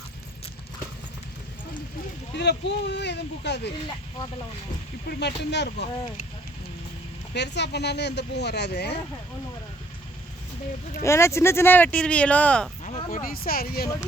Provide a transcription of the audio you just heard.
இதுல பூ எதுவும் பூக்காது. இல்லை, அதெல்லாம் ஒன்றும். இப்படி மட்டும்தான் இருக்கும். பெருசா பண்ணாலும் எந்த பூவும் வராது. ஒன்றும் வராது. ஏன்னா சின்ன சின்ன வெட்டிடுவீங்களோ? ஆமா, பொடிசா அரியணும்.